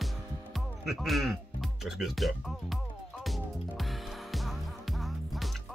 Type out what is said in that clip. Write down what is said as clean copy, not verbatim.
That's good stuff.